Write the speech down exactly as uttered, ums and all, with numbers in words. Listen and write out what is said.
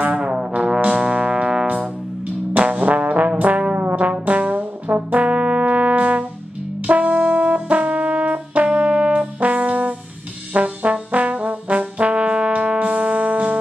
(no speech)